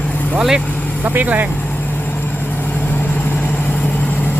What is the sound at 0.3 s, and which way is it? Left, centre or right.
Speech, centre.